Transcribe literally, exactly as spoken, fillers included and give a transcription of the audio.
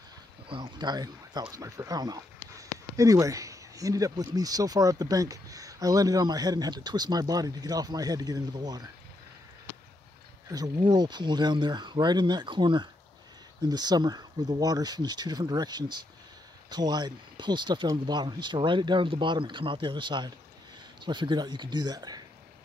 Well, guy I thought was my friend. I don't know. Anyway, he ended up with me so far up the bank, I landed on my head and had to twist my body to get off my head to get into the water. There's a whirlpool down there, right in that corner in the summer, where the waters from these two different directions collide, pull stuff down to the bottom. I used to ride it down to the bottom and come out the other side. So I figured out you could do that.